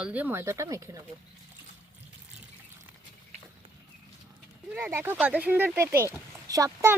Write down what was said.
জল দিয়ে ময়দাটা মেখে নেব। বন্ধুরা দেখো কত সুন্দর পেঁপে, সবটা।